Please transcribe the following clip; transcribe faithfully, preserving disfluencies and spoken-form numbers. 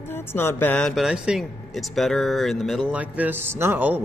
That's not bad, but I think it's better in the middle like this. Not always.